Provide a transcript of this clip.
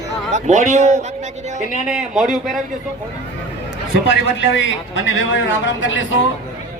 મોડિયું કન્યાને મોડિયું પહેરાવી દેશો. સુપારી બદલાવી અને વેવાયો રામ રામ કરી લેશો.